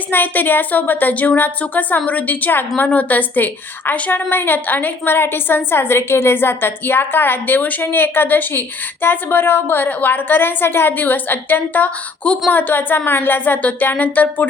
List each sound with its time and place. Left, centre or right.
0.1 s a woman's voice: left